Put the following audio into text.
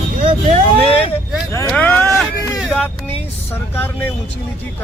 અમે ગુજરાતની સરકારને ઊંચી નીચી.